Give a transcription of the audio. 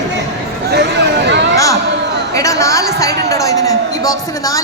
ആ എടാ, നാല് സൈഡ് ഉണ്ടോ ഇതിന്? ഈ ബോക്സിന് നാല്.